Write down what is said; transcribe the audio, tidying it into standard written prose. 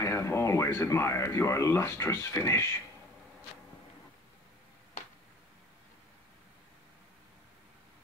I have always admired your lustrous finish.